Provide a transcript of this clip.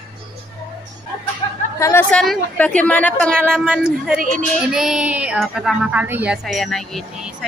Halo San, bagaimana pengalaman hari ini? Ini pertama kali ya saya naik ini. Saya